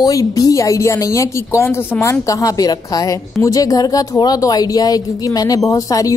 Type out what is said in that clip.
कोई भी आइडिया नहीं है कि कौन सा सामान कहाँ पे रखा है। मुझे घर का थोड़ा तो आइडिया है क्योंकि मैंने बहुत सारी।